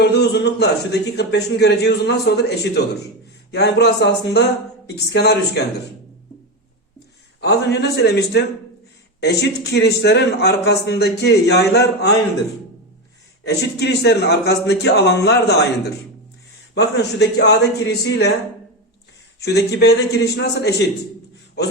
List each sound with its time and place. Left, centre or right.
0.0 s a man's voice: left
7.4 s a man's voice: left
13.4 s a man's voice: left
16.7 s a man's voice: left
19.4 s a man's voice: left